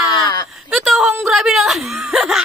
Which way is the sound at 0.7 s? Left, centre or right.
Centre.